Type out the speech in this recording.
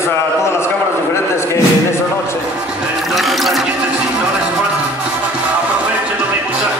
A todas las cámaras diferentes que en esta noche. Entonces, aquí. Aprovechenlo, mi muchacho.